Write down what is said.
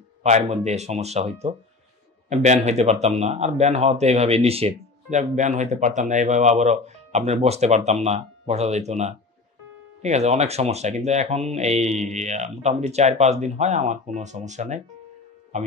পায়ের মধ্যে সমস্যা হইতো, ব্যান হইতে পারতাম না। আর ব্যান হওয়াতে এইভাবে নিষেধ, যাক ব্যান হইতে পারতাম না, এইভাবে আবারও আপনার বসতে পারতাম না, বসা যেত না, ঠিক আছে, অনেক সমস্যা। কিন্তু এখন এই মোটামুটি 4-5 দিন হয়, আমার কোনো সমস্যা নেই। আমি।